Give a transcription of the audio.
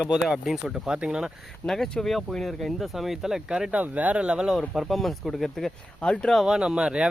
போது அப்படின்னு சொல்லிட்டு பார்த்தீங்கன்னா நகைச்சுவையாக போயின்னு இருக்க இந்த சமயத்தில் கரெக்டாக வேறு லெவலில் ஒரு பர்ஃபார்மன்ஸ் கொடுக்கறதுக்கு அல்ட்ராவாக நம்ம.